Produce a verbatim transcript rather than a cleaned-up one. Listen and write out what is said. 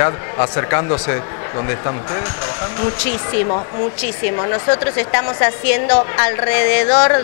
Acercándose donde están ustedes trabajando. Muchísimo, muchísimo. Nosotros estamos haciendo alrededor